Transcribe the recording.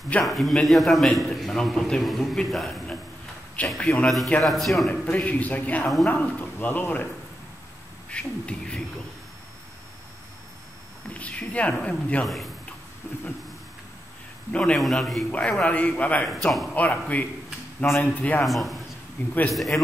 Già immediatamente, ma non potevo dubitarne, c'è qui una dichiarazione precisa che ha un alto valore scientifico. Il siciliano è un dialetto, non è una lingua, è una lingua, beh, insomma, ora qui non entriamo in queste.